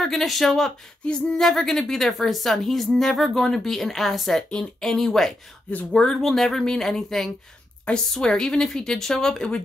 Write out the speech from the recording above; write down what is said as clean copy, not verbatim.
Going to show up. He's never going to be there for his son. He's never going to be an asset in any way. His word will never mean anything. I swear, even if he did show up, it would